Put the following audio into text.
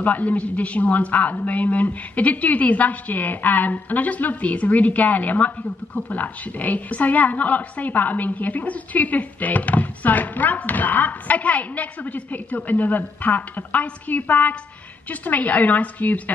Like limited edition ones out at the moment. They did do these last year, and I just love these. They're really girly. I might pick up a couple actually. So yeah, not a lot to say about Aminki. I think this was 2.50, so grab that. Okay, next up I just picked up another pack of ice cube bags, just to make your own ice cubes at